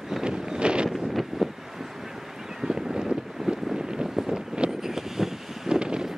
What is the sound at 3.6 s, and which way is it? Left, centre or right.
Vehicle, centre.